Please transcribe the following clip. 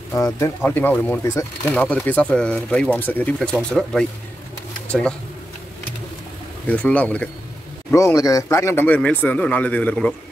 தென் ஆல்டிமா ஒரு 3 piece. Then 40 piece of dry worms. இது duplex worms try, சரிங்களா? இது ஃபுல்லாக உங்களுக்கு ப்ரோ. உங்களுக்கு platinum dumbo males வந்து ஒரு 4 இதில் இருக்கும் ப்ரோ.